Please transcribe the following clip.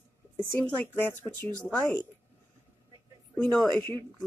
It seems like that's what you like. You know, if you